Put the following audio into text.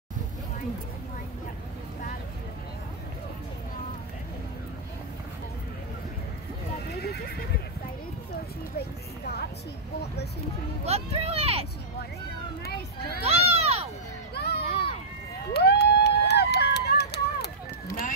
Yeah, baby just gets excited, so she like stops. She won't listen to me. Look through it! She wants Nice. Go! Go! Woo! Go, go, go!